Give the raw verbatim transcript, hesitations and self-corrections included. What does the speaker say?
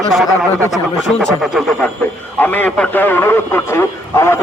আপনারা দেখছেন, আপনারা শুনছেন। চলতে থাকবে। আমি এ পর্যায়ে অনুরোধ করছি আমাদের।